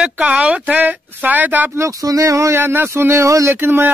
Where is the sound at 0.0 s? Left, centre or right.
Right.